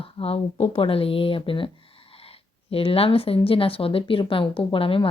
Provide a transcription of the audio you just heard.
ஆஹா, உப்பு போடலையே அப்படின்னு. எல்லாமே செஞ்சு நான் சொதப்பியிருப்பேன், உப்பு போடாமல்.